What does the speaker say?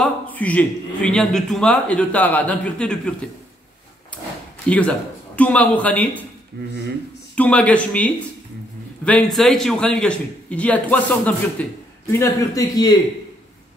Sujets. Ce inyan de Touma et de Tahara, d'impureté, de pureté. Il dit comme ça. Touma Ruchanit, Touma Gashmit, Ve'emtsait Ruchanit Gashmit. Il dit il y a trois sortes d'impuretés. Une impureté qui est